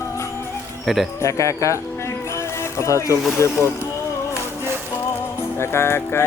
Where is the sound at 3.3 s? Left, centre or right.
Left.